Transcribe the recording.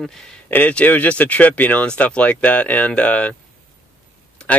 And it was just a trip, you know, and stuff like that. And I